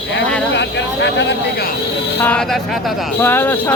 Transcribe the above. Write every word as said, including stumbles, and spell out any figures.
সাত হাজার টাকা, ছয় হাজার, সাত হাজার। ছয় হাজার।